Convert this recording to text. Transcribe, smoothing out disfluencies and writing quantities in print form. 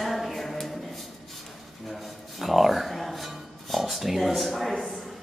Collar, all stainless.